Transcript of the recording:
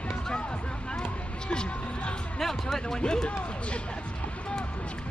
Excuse me. No, to it, the one.